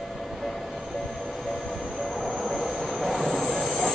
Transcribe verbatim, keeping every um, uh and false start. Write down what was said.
(no speech)